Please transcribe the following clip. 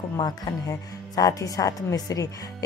माखन है, साथ ही साथ मिश्री।